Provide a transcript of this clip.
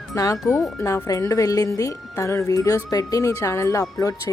నాకు నా ఫ్రెండ్ వెళ్ళింది, తను వీడియోస్ పెట్టి నీ ఛానల్లో అప్లోడ్.